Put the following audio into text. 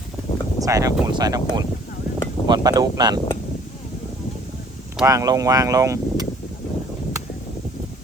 ใส่ทางพู้น ใส่ทางพู้น บ่อนปลาดุกนั่น วางลง วางลง